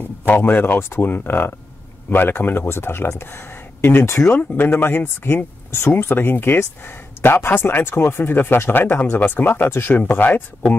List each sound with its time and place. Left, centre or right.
0.3 s speech: left
0.7 s speech: left
1.0 s speech: left
4.7 s speech: left
5.0 s speech: left